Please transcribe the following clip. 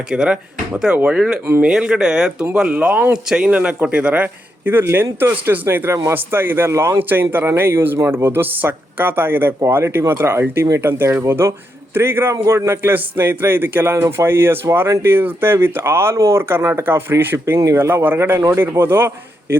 ಹಾಕಿದ್ದಾರೆ. ಮತ್ತು ಒಳ್ಳೆ ಮೇಲ್ಗಡೆ ತುಂಬ ಲಾಂಗ್ ಚೈನನ್ನು ಕೊಟ್ಟಿದ್ದಾರೆ. ಇದು ಲೆಂತ್ ಅಷ್ಟೇ ಸ್ನೇಹಿತರೆ, ಮಸ್ತಾಗಿದೆ. ಲಾಂಗ್ ಚೈನ್ ಥರನೇ ಯೂಸ್ ಮಾಡ್ಬೋದು. ಸಖತ್ತಾಗಿದೆ. ಕ್ವಾಲಿಟಿ ಮಾತ್ರ ಅಲ್ಟಿಮೇಟ್ ಅಂತ ಹೇಳ್ಬೋದು. 3 gram gold necklace ಸ್ನೇಹಿತರೆ. ಇದಕ್ಕೆಲ್ಲ 5 ಇಯರ್ಸ್ ವಾರಂಟಿ ಇರುತ್ತೆ, with all over Karnataka free shipping. ನೀವೆಲ್ಲ ಹೊರಗಡೆ ನೋಡಿರ್ಬೋದು.